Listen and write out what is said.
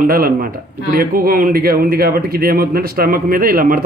ఉండాలన్నమాట. ఇప్పుడు ఎక్కువగా ఉంది కాబట్టి ఇది ఏమవుతుందంటే స్టమక్ మీద ఇలా మడత.